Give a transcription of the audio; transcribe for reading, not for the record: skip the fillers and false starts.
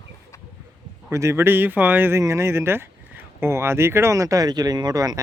ഇതിവിടെ ഈ ഭാഗം ഇതിങ്ങനെ ഇതിന്റെ അതിൽ കൂടെ വന്നിട്ടായിരിക്കുമല്ലോ ഇങ്ങോട്ട് വന്നെ.